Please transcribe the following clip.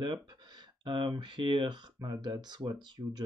Up. Here, that's what you just